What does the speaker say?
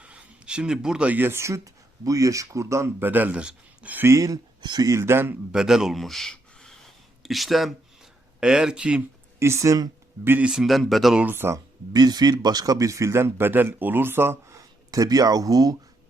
Şimdi burada yescud bu yeşkurdan bedeldir. Fiil fiilden bedel olmuş. İşte eğer ki isim bir isimden bedel olursa, bir fiil başka bir fiilden bedel olursa tebi'ahu.